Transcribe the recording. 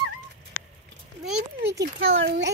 Maybe we can tell our.